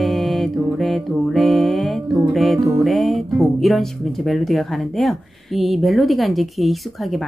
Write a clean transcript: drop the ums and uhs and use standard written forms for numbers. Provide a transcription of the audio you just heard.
도레 도레 도레 도레 도 이런 식으로 이제 멜로디가 가는데요. 이 멜로디가 이제 귀에 익숙하게.